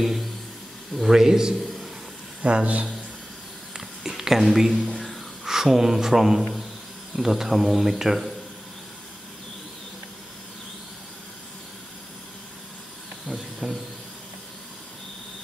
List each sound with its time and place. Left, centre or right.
0.9 s a man's voice: centre
2.4 s speech: right
3.7 s gasp: centre
5.5 s a man's voice: centre
13.3 s speech: centre